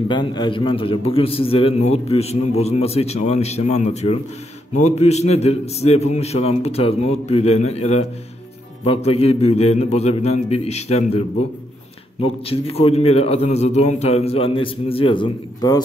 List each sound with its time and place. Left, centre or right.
0.1 s a man's voice: centre
12.4 s a man's voice: left